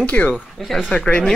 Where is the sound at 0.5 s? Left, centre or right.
Centre.